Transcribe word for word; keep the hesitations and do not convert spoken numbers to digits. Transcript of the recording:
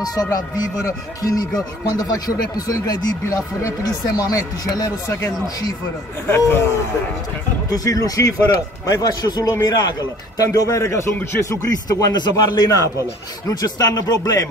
Sopravvivere, chimica, quando faccio rap sono incredibile, a fare rap chi stiamo a metterci, allora sa che è Lucifero. Tu sei Lucifero, ma io faccio solo miracolo. Tanto è vero che sono Gesù Cristo quando si parla in Napoli, non ci stanno problemi.